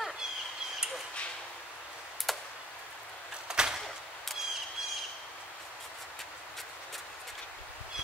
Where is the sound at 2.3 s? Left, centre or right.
Centre.